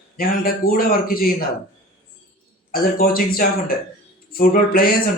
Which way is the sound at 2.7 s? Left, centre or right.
Left.